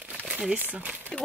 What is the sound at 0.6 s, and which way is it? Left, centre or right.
Speech, right.